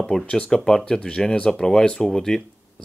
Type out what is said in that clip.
Политическа партия Движение за права и свободи.